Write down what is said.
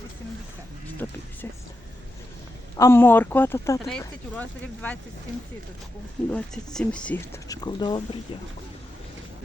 150. А морква то та така? 30 у розріз, 27 сіточку. 27 сіточків. Добре, дякую.